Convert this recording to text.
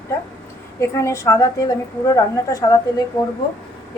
এখানে সাদা তেল, আমি পুরো রান্নাটা সাদা তেলে করব।